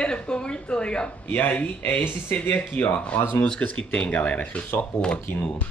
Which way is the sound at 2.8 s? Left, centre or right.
Left.